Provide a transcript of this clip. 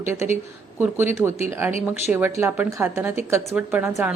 कुठेतरी कुरकुरीत होतील आणि मग शेवटला आपण खाताना ते कचवटपणा जाणवत.